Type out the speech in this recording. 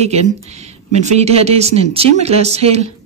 Igen. Men fordi det her det er sådan en timeglas hæl,